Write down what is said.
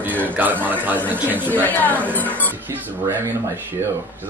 Viewed, got it monetized, and then changed it back to fucking. She keeps ramming into my shoe. She's